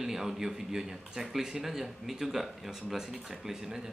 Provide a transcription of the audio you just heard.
Ini audio videonya, checklistin aja. Ini juga yang sebelah sini checklistin aja.